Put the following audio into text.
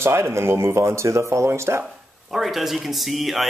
Side, and then we'll move on to the following step. Alright, as you can see, I